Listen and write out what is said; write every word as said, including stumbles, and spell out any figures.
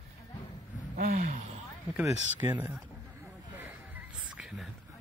Oh, look at this skinhead. Skinhead.